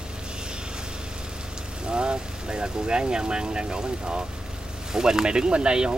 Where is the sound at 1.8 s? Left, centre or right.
Right.